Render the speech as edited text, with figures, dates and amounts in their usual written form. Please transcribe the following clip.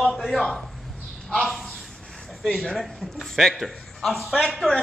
Aí, ó. É Fazer, né? Factor. A Factor.